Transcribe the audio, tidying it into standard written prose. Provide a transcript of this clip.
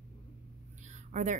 Are there